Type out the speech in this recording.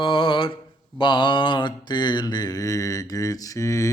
বাঁধতে লেগেছি।